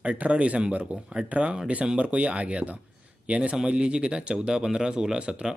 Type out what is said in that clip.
18 दिसंबर को, 18 दिसंबर को ये आ गया था। यानी समझ लीजिए कितना, 14, 15, 16, 17,